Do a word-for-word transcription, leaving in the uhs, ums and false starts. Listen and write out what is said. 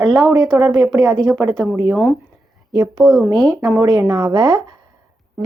அல்லாஹ்வுடைய தொடர்பை எப்படி அதிகப்படுத்த முடியும்? எப்போதுமே நம்மளுடைய நாவை.